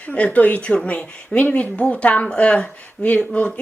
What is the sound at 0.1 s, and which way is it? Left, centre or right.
Speech, left.